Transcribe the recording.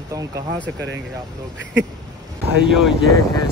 हूँ कहाँ से करेंगे आप लोग। भाइयों ये है।